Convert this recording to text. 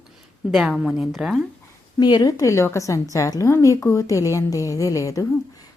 దేవమునీంద్ర, మీరు త్రిలోక సంచారులు, మీకు తెలియంది ఏదీ లేదు.